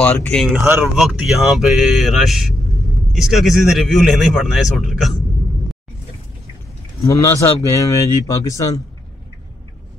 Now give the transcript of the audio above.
Parking, हर वक्त यहाँ पे रश। इसका किसी ने रिव्यू लेना ही पड़ना है इस होटल का। मुन्ना साहब गए हुए हैं जी पाकिस्तान।